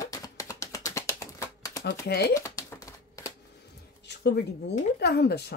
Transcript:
Okay. Schrubbeldibu, da haben wir schon.